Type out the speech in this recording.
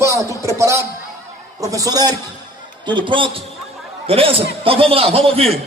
Tudo preparado? Professor Eric, tudo pronto? Beleza? Então vamos lá, vamos ouvir.